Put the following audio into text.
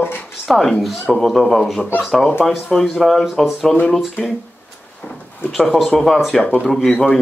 Stalin spowodował, że powstało państwo Izrael od strony ludzkiej. Czechosłowacja po II wojnie.